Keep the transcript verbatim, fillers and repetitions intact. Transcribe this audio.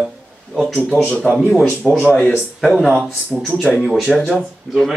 Odczuł to, że ta miłość Boża jest pełna współczucia i miłosierdzia. So.